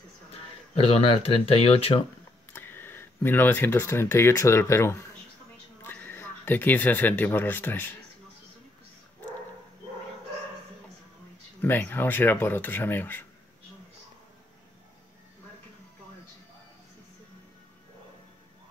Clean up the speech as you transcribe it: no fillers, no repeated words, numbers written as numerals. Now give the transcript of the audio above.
Perdonar, 38, 1938 del Perú. De 15 céntimos los tres. Venga, vamos a ir a por otros, amigos.